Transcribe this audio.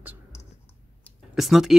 It's not